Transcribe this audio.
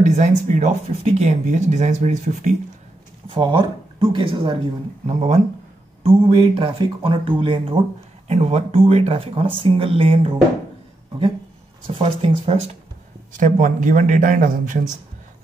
Design speed of 50 kmph, design speed is 50 for two cases are given. Number one, two-way traffic on a two-lane road and two-way traffic on a single lane road. Okay, so first things first, step one, given data and assumptions.